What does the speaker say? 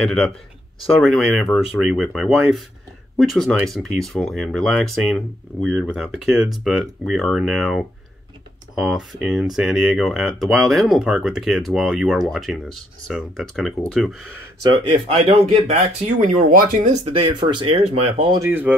Ended up celebrating my anniversary with my wife, which was nice and peaceful and relaxing. Weird without the kids, but we are now off in San Diego at the Wild Animal Park with the kids while you are watching this. So that's kind of cool too. So if I don't get back to you when you are watching this the day it first airs, my apologies, but